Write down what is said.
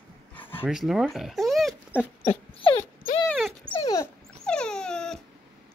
Where's Laura?